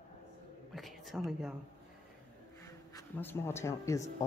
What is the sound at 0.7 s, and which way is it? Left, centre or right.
Whispering, centre.